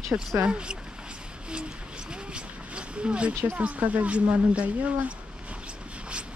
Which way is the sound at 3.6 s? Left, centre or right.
Right.